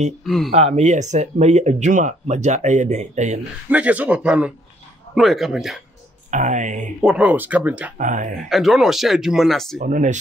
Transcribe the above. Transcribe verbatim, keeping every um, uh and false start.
A meyɛɛ sɛ mɛyɛ adwuma a magya ɛyɛ dɛn ɛyɛ no. Na kyerɛ sɛ papa no na ɔyɛ carpenter. Ae. Wo papa was carpenter. Ae. And ɔno ɔhyɛ adwuma no ase. Ɔno na.